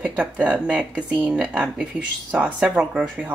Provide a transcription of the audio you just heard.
Picked up the magazine if you saw several grocery hauls.